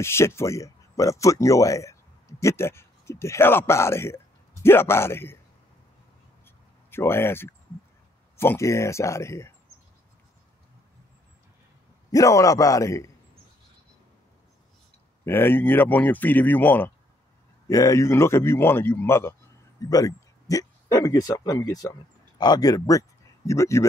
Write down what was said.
Shit for you, but a foot in your ass. Get the hell up out of here. Get up out of here. Get your ass, funky ass out of here. Get on up out of here. Yeah, you can get up on your feet if you wanna. Yeah, you can look if you wanna, you mother. You better get, let me get something. Let me get something. I'll get a brick. You better.